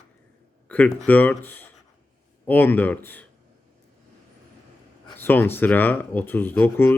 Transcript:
44, 14. Son sıra 39.